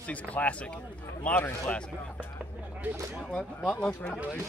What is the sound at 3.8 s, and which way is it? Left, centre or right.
Speech, centre.